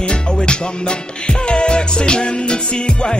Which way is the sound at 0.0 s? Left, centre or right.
Left.